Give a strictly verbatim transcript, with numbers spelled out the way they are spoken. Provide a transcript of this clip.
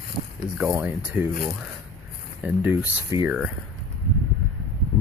is going to induce fear.